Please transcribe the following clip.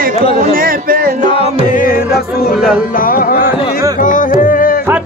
कोने पे नामे रसूल अल्लाह लिखा है।